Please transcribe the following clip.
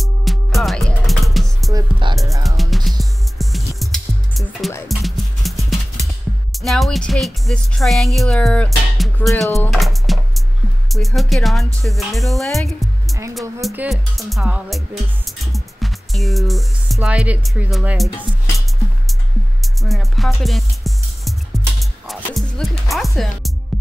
Oh yeah, just flip that around. This is the leg. Now we take this triangular grill, we hook it onto the middle leg, angle hook it somehow like this. You slide it through the legs. We're gonna pop it in. Oh, this is looking awesome.